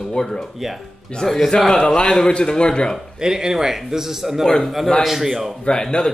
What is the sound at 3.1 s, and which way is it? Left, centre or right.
Speech, centre.